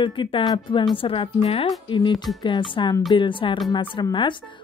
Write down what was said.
Kita buang seratnya, ini juga sambil saya remas-remas.